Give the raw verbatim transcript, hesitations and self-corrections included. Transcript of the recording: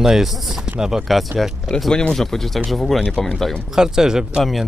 Ona jest na wakacjach. Ale chyba nie można powiedzieć tak, że w ogóle nie pamiętają. Harcerze pamiętają.